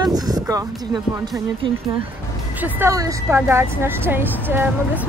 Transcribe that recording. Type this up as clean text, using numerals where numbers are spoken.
Francusko. Dziwne połączenie, piękne. Przestało już padać, na szczęście. Mogę